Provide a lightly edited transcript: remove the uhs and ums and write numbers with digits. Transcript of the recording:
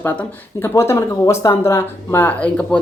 ఇంకా పోతే మనకి కోస్తాంధ్ర ఇంకా పోతే.